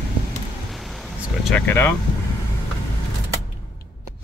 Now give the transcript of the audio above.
Let's go check it out.